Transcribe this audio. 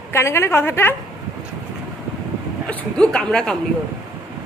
কানে কানে কথাটা শুধু কামড়া কামড়ি ওর।